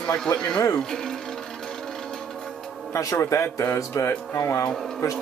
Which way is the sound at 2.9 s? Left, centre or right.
Left.